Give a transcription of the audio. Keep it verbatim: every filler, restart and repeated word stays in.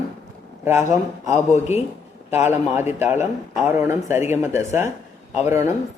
ராகம் ஆபோகி, தாளம் ஆதி தாளம், ஆரோணம் சரிகம தசா, அவரோணம்.